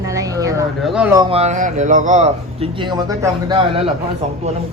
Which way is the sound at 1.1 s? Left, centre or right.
Centre.